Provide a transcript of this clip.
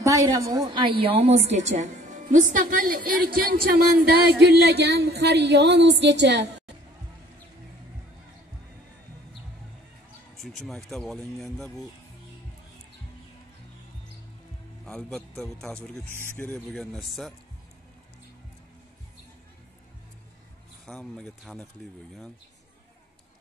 Bayramu ayyom o'zgacha. Mustaqil erkin chamanda gullagan har yon o'zgacha. Uchinchi maktab olinganda bu albatta bu tasvirga tushish kerak bo'lgan narsa, hammaga taniqli bo'lgan.